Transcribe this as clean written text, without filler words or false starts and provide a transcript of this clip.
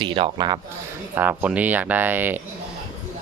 4 ดอกนะครับสำหรับคนที่อยากได้